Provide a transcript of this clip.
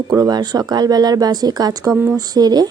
শুক্রবার সকালবেলার বাসি কাজকর্ম সেরে।